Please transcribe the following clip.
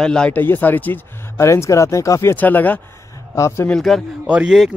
Light है, ये सारी चीज़ अरेंज कराते हैं। काफ़ी अच्छा लगा आपसे मिलकर। और ये एक।